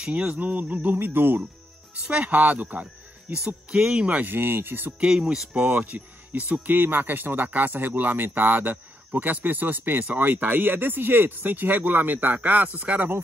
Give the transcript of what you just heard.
No dormidouro. Isso é errado, cara. Isso queima a gente, isso queima o esporte, isso queima a questão da caça regulamentada, porque as pessoas pensam, ó, tá aí, é desse jeito, se a gente regulamentar a caça, os caras vão